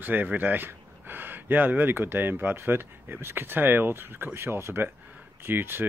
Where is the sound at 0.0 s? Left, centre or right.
Right.